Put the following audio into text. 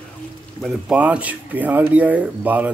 मैंने 5 प्याज लिया है, 12।